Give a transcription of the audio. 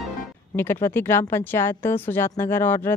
निकटवर्ती ग्राम पंचायत सुजातनगर और